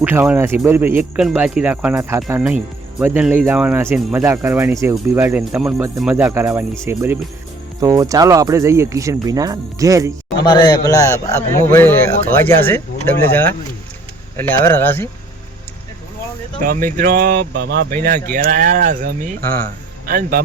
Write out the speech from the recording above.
ઉઠાવવાના છે, બરાબર? એક પણ બાકી રાખવાના થતા નહીં. બધાને લઈ જવાના છે ને મજા કરવાની છે ઊભી વાટે ને તમને મજા કરાવવાની છે, બરાબર? તો ચાલો આપણે જઈએ કિશનભાઈના ઘેર. અમારે પેલા આ ભૂમુભાઈ ખવા ગયા છે ડબલે જવા, એટલે આવે રાશી. તો મિત્રો, ભમાભાઈના ઘેર આયા છે અમે. હા. અને.